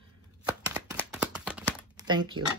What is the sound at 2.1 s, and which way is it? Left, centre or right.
Speech, centre.